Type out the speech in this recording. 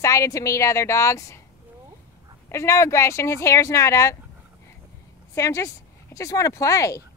Excited to meet other dogs. There's no aggression. His hair's not up. See, I just want to play.